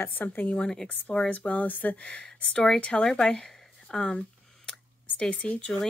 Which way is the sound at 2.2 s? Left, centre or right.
Centre.